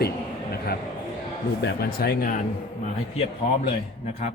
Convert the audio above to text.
นะครับ รูปแบบการใช้งานมาให้เพียบพร้อมเลยนะครับ